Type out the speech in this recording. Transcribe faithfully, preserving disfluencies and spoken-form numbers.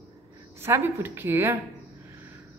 Sabe por quê?